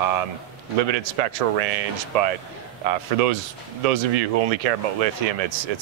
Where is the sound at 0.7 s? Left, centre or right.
Right.